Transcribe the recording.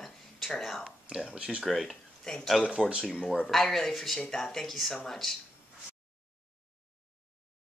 Turn out. Yeah, well, she's great. I Thank you. look forward to seeing more of her. I really appreciate that. Thank you so much.